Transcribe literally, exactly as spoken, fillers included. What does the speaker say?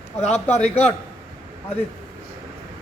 అది of the record. అది.